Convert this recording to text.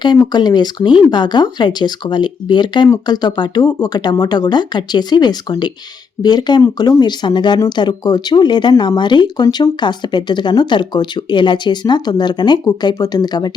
బీరకాయ ముక్కల్ని వేసుకుని బాగా ఫ్రై చేసుకోవాలి. బీరకాయ ముక్కలతో పాటు ఒక టమోటా కూడా కట్ చేసి వేసుకోండి. బీరకాయ ముక్కలు మీరు సన్నగాను తరుక్కోవచ్చు, లేదా నామారి కొంచెం కాస్త పెద్దదిగాను తరుక్కోవచ్చు. ఎలా చేసినా తొందరగానే కుక్ అయిపోతుంది కాబట్టి.